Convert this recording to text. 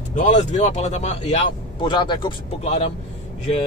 No ale s dvěma paletama já pořád jako předpokládám, že